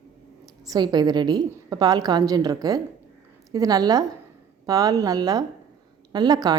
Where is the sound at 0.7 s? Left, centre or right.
Centre.